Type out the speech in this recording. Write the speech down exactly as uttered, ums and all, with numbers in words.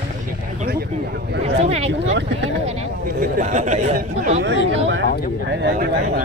Số hai cũng hết mẹ nó rồi nè. Số một cũng hết luôn.